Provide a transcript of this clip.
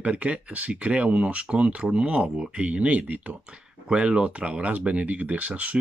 Perché si crea uno scontro nuovo e inedito, quello tra Horace Bénédict de Saussure